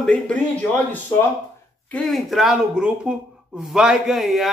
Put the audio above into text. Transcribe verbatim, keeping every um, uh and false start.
Também brinde, olha só, quem entrar no grupo vai ganhar.